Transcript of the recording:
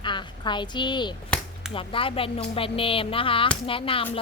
อ่ะ ใครที่ อยากได้แบรนด์นงแบรนด์เนมนะคะ แนะนำ